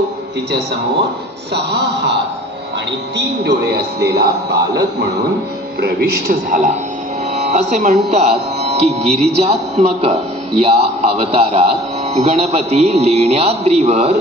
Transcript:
तिच्या समोर 6 हात आणि 3 डोळे असलेला बालक म्हणून प्रविष्ट झाला. असे म्हणतात की गिरिजात्मक या अवतारात गणपती लेण्याद्रीवर.